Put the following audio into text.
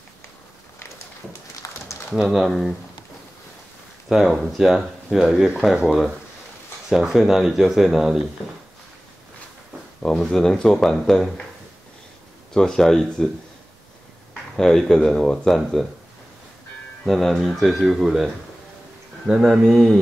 娜娜咪在我们家越来越快活了，想睡哪里就睡哪里。我们只能坐板凳，坐小椅子，还有一个人我站着。娜娜咪最舒服了，娜娜咪。